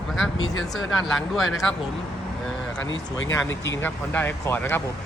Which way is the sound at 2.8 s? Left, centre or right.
Left.